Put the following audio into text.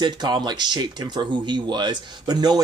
Sitcom like shaped him for who he was, but no.